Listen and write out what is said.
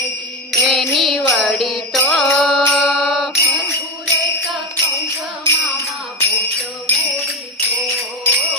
वेणी वडितो. मथुरेत कंस मामा बोट मोडितो.